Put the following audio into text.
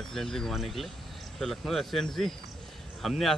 Residency घुमाने के लिए। तो लखनऊ रेसिडेंसी हमने।